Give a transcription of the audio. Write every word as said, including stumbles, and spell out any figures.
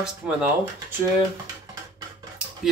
Споменал, че